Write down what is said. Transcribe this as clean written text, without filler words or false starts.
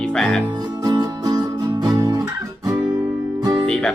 flat ตีแบบ